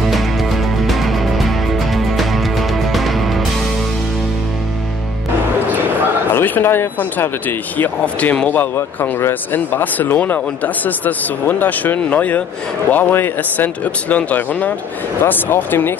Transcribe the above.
Hallo, ich bin Daniel von Tablet.de hier auf dem Mobile World Congress in Barcelona und das ist das wunderschöne neue Huawei Ascend Y300, was auch demnächst